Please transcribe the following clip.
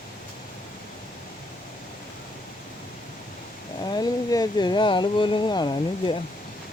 ഞാനും വിചാരിച്ചു ഒരാൾ പോലും കാണാനില്ല.